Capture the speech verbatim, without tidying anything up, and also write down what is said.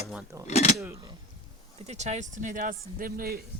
Şöyle. Bir de çay üstüne de alsın. Demle.